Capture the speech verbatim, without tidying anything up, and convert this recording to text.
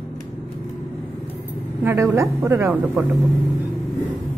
நடுவில் ஒரு ரவுண்டு போட்டுப்போம்.